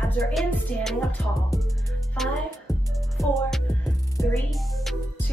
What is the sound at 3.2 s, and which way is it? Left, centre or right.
Music, centre.